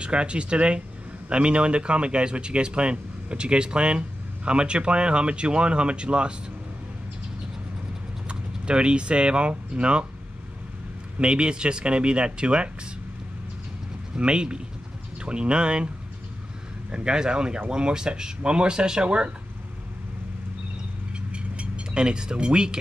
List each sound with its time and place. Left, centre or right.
0.0 s speech: right
8.3 s speech: right
11.1 s speech: right
14.1 s speech: right
16.9 s speech: centre
21.3 s a sound: right